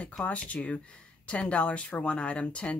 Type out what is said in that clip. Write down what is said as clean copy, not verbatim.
Cost you $10 for one item, $10